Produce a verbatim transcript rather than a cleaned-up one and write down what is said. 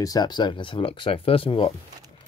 Set up. So let's have a look. So first thing we've got.